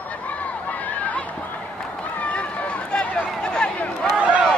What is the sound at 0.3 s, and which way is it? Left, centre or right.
Chatter, left.